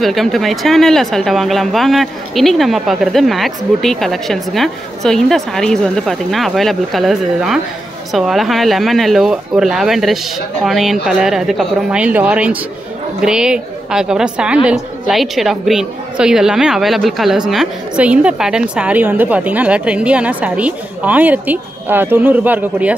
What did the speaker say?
Welcome to my channel. அசால்ட்டாக வாங்கலாம் வாங்க. இன்றைக்கி நம்ம பார்க்குறது மேக்ஸ் புட்டி கலெக்ஷன்ஸுங்க. ஸோ இந்த சாரீஸ் வந்து பார்த்திங்கன்னா அவைலபிள் கலர்ஸ் இதுதான். ஸோ அழகான லெமன் எல்லோ, ஒரு லாவெண்டரிஷ் ஆனியன் கலர், அதுக்கப்புறம் mild orange, grey, அதுக்கப்புறம் sandal, light shade of green. So இதெல்லாமே அவைலபிள் கலர்ஸுங்க. ஸோ இந்த பேட்டர்ன் சாரீ வந்து பார்த்திங்கன்னா நல்லா ட்ரெண்டியான சாரீ, 1090 ரூபாய் இருக்கக்கூடிய.